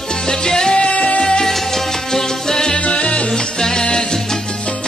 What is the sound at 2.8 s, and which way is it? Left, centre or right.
Music, left.